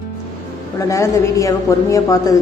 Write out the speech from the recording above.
இவ்வளோ நேரம் இந்த வீடியோவை பொறுமையாக பார்த்ததுக்கு.